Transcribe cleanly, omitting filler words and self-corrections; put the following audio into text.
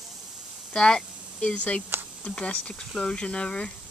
That is like the best explosion ever.